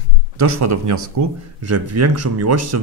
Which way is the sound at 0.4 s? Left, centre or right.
Right.